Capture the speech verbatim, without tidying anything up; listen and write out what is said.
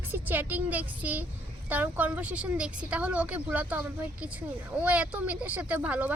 Chatting দেখছি, তার conversation দেখছি, তাহলে ওকে ভোলা তো আমার ভাই কিছুই না। ও এত মেয়েদের সাথে ভালোবাসা।